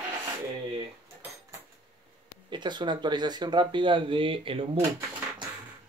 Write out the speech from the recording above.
Esta es una actualización rápida de el ombú.